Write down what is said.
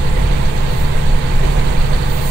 (no speech)